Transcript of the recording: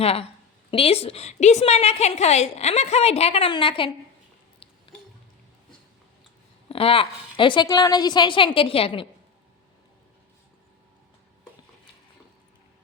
હા, ડીશમાં નાખે ને ખવાય, આમાં ખવાય, ઢાંકણામાં નાખે ને. હા, હવે શેકલાવાના હજી સાઈન સાઈન કરી આગળ.